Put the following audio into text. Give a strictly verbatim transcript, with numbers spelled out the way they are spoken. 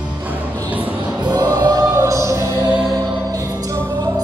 Is my portion. Lift your voice.